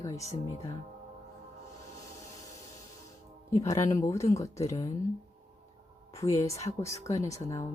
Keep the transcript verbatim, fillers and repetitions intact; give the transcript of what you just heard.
있습니다. 이 바라는 모든 것들은 부의 사고 습관에서 나옵니다.